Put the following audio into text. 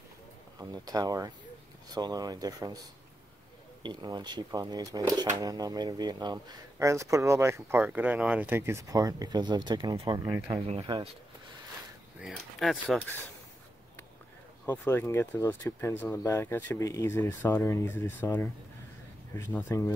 On the tower. That's the only difference. Eaton went cheap on these, made in China, now made in Vietnam. Alright, let's put it all back apart. Good I know how to take these apart because I've taken them apart many times in the past. Yeah, that sucks. Hopefully I can get to those two pins on the back. That should be easy to solder and easy to solder. There's nothing really.